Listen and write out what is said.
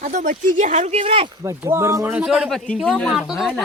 આ તો બચી ગયા, હારું કેવરાય. બસ જબ્બર માણસ છો ને, પણ તીન તીન જણા ભમાયેલા.